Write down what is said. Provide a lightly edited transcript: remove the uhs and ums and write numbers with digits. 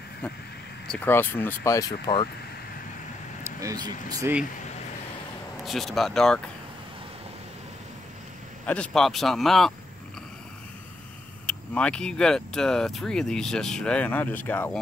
It's across from the Spicer Park. As you can see, it's just about dark. I just popped something out. Mikey, you got three of these yesterday, and I just got one.